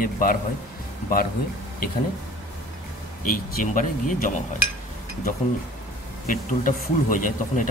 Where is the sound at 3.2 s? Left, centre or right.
Centre.